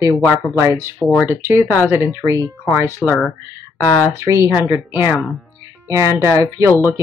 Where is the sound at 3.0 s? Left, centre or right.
Left.